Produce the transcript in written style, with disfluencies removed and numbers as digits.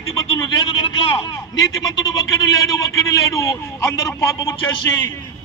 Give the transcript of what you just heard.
నీతిమంతులు లేదు కనుక నీతిమంతుడు ఒక్కడు లేడు, ఒక్కడు లేడు. అందరూ పాపము చేసి.